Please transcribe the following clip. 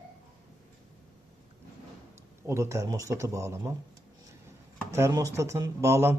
Oda termostatı bağlama. Termostatın bağlantı